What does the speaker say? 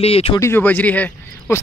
ये छोटी जो बजरी है उस।